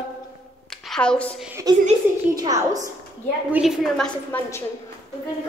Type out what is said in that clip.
House. Isn't this a huge house? Yeah. We live in a massive mansion. We're gonna